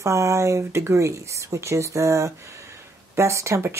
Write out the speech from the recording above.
5 degrees, which is the best temperature.